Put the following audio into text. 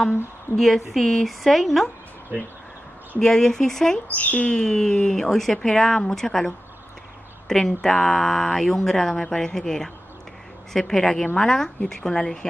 16, ¿no? Sí. Día 16 y hoy se espera mucha calor. 31 grados me parece que era. Se espera aquí en Málaga. Yo estoy con la alergia.